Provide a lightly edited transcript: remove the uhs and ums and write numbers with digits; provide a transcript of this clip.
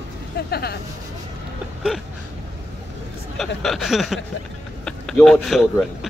Your children.